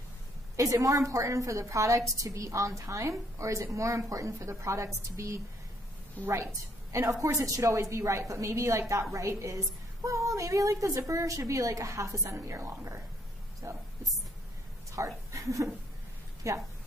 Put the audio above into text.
Is it more important for the product to be on time, or is it more important for the product to be right? And of course it should always be right, but maybe like that right is, well, maybe like the zipper should be like a half a centimeter longer. So it's hard. Yeah.